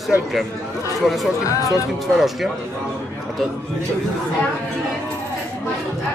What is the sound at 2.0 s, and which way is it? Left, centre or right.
Speech, centre.